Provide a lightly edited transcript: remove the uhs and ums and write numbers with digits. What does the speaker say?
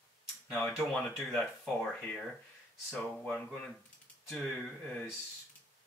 Now I don't want to do that for here, so what I'm going to do is